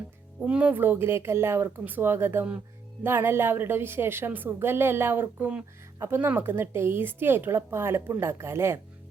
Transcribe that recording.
Umm വ്ലോഗിലേക്ക് എല്ലാവർക്കും സ്വാഗതം. എന്താണ് എല്ലാവരുടെ വിശേഷം? സുഖമല്ലേ എല്ലാവർക്കും? അപ്പം നമുക്കിന്ന് ടേസ്റ്റി ആയിട്ടുള്ള പാലപ്പം ഉണ്ടാക്കാം അല്ലേ?